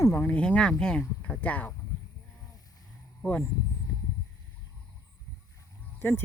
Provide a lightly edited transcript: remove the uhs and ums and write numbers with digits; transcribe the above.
หม่องนี้ให้งามแฮงข้าวเจ้า พู้น จน